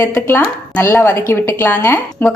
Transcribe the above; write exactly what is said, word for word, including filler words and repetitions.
சேர்த்துக்கலாம். நல்லா வதக்கி விட்டுக்கலாங்க. உங்க